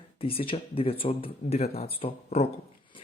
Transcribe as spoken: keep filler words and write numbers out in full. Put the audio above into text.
тисяча дев'ятсот дев'ятнадцятого року.